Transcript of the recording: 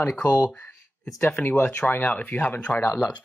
Of cool. It's definitely worth trying out if you haven't tried out Lux.